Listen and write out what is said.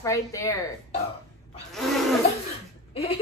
Right there.